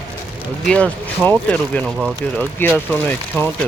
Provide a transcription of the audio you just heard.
1176 રૂપિયાનો ભાવ થયો છે, 1176.